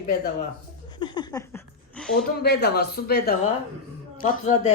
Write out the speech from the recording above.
Bedava. Odun bedava, su bedava. Fatura.